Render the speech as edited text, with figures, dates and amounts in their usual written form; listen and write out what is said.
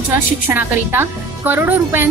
शिक्षणाकरिता करोडो रुपयांचे.